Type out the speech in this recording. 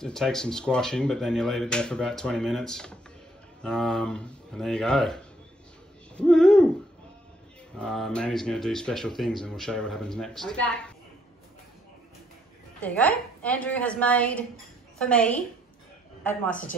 It takes some squashing, but then you leave it there for about 20 minutes. And there you go. Woohoo! Manny's going to do special things and we'll show you what happens next. I'll be back. There you go. Andrew has made for me, at my suggestion.